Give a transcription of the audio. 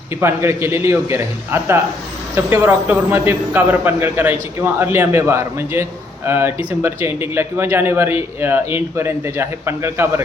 ही पानगळ केलेली योग्य राहील. आता सप्टेंबर ऑक्टोबरमध्ये का बरं पानगळ करायची किंवा अर्ली आंबे बहार म्हणजे डिसेंबरच्या एंडिंगला किंवा जानेवारी एंडपर्यंत जे आहे पानगळ का बरं?